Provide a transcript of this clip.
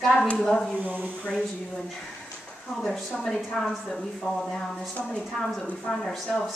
God, we love you and we praise you. And oh, there's so many times that we fall down. There's so many times that we find ourselves